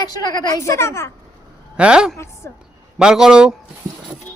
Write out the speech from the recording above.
100 টাকাটা এই যে। টাকা। হ্যাঁ, বার করো।